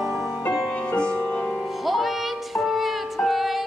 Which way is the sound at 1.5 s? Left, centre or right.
Centre.